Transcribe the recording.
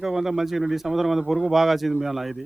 కొంత మంచిగా ఉంది. ఈ సంవత్సరం కొంత పురుగు బాగా వచ్చింది మళ్ళీ ఇది.